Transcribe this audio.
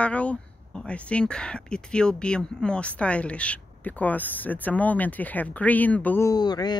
I think it will be more stylish, because at the moment we have green, blue, red.